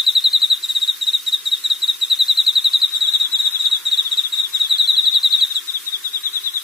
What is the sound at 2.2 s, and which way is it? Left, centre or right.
Bird vocalization, centre.